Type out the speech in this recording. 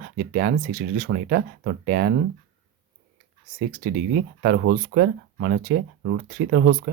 যে tan 60 degree সমান এটা, তো ট্যান 60 ডিগ্রি তার হোল স্কোয়ার মানে হচ্ছে √3 তার হোল স্কোয়ার।